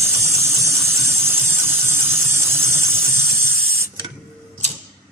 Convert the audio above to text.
(no speech)